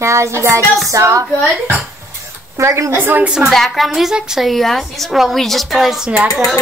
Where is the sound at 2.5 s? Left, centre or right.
Right.